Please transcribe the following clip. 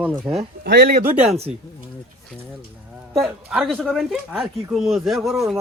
মানুষ, হ্যাঁ। হ্যাঁ, এলিগে দুইটা আনছি। তা আর কিছু করবেন কি? আর কি কমু, যে বড় বড়।